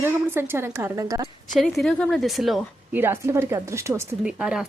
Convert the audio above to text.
తిరోగమన సంచారం కారణంగా శని తిరోగమన దశలో ఈ రాశుల వారికి అదృష్టం వస్తుంది. ఆ రాశి